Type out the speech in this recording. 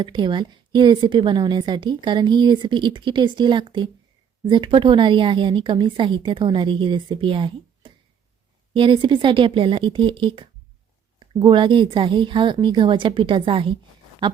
ठेवाल ही रेसिपी बनवण्यासाठी, कारण ही रेसिपी इतकी टेस्टी लागते, झटपट होणारी आहे आणि कमी साहित्यात होणारी ही रेसिपी आहे. या रेसिपीसाठी आपल्याला इथे एक गोळा घ्यायचा आहे. हा मी गव्हाच्या पिठाचा आहे.